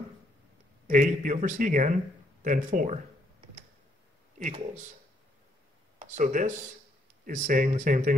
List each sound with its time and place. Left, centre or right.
0.8 s speech: right
4.4 s speech: right
5.9 s speech: right